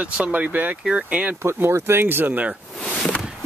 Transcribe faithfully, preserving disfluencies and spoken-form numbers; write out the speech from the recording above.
Somebody back here and put more things in there.